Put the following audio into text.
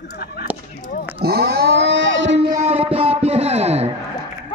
और ये बताते हैं।